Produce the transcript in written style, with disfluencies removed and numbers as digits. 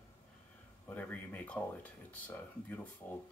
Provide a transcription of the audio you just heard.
Whatever you may call it. It's a beautiful.